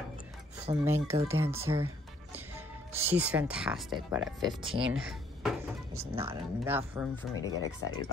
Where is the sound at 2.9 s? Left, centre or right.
Centre.